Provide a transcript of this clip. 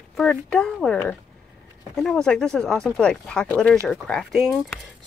For $1. And I was like, this is awesome for like pocket letters or crafting.